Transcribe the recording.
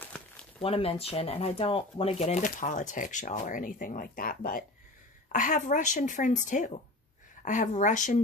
Want to mention, and I don't want to get into politics, y'all, or anything like that, but I have Russian friends too. I have Russian